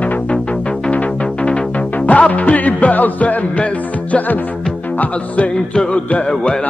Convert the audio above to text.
Happy birthday, Miss Chance. I sing today when